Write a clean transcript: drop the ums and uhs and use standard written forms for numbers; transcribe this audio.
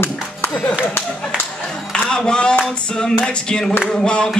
I want some Mexican woo. Want